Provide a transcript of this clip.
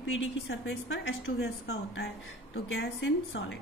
PD की surface पर H2 gas का होता है, तो gas in solid.